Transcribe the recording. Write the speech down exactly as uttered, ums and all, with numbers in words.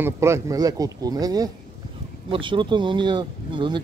Направихме леко отклонение маршрута, но ние.